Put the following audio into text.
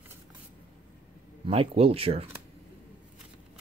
Mike Wilcher.